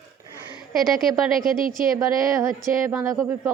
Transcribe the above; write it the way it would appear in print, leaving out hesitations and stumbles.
এটাকে এবার রেখে দিয়েছি। এবারে হচ্ছে বাঁধাকপির।